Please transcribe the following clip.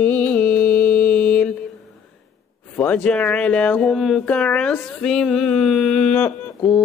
فجعلهم كعصف مأكول.